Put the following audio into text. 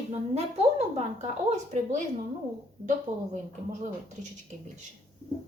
Не повну банку, а ось приблизно, ну, до половинки, можливо, трішечки більше.